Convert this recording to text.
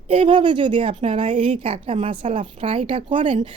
এভাবে যদি আপনারা এই কাঁকড়া মশলা ফ্রাইটা করেন,